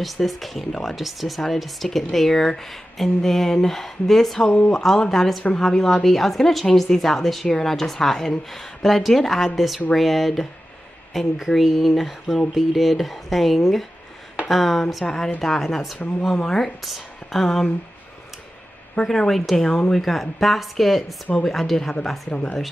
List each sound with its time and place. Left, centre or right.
0.0 s speech: centre
15.0 s speech: centre
16.0 s speech: left
16.3 s speech: centre
16.8 s speech: centre
19.0 s speech: centre
20.0 s speech: centre
22.3 s speech: left